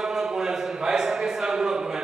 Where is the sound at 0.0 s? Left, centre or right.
Centre.